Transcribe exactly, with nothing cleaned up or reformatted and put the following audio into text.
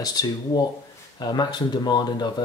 As to what uh, maximum demand and divergence.